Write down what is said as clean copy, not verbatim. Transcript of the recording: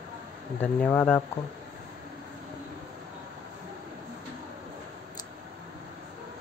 धन्यवाद आपको।